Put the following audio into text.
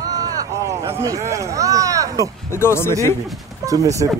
That's me. Let's go, CD. Mississippi. 2 Mississippi.